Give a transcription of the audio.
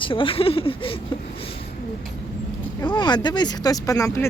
О, дивись, хтось понаплітав.